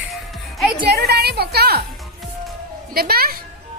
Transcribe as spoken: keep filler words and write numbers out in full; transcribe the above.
ଏଇ ଜେରୁଟାଣି ପକା ଦେବା।